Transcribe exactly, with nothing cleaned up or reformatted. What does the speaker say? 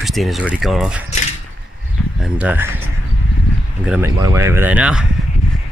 Christina's already gone off, and uh, I'm gonna make my way over there now.